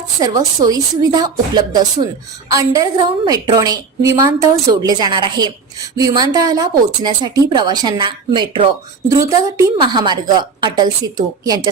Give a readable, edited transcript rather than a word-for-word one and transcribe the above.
सर्व सोयी सुविधा उपलब्ध असून अंडरग्राऊंड मेट्रोने विमानतळ जोडले जाणार आहे. विमानतळाला पोहोचण्यासाठी प्रवाशांना मेट्रो, द्रुतगती महामार्ग, अटल सेतू यांच्या.